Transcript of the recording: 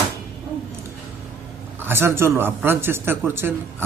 আসার জন্য আপ্রাণ চেষ্টা করছেন।